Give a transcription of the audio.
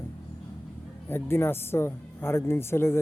একদিন আসছো, আরেকদিন চলে।